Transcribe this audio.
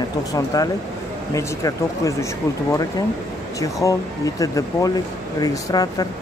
90 talik Magicar 903 pulti bor ekan. Чехол, 7 D полик, registrator.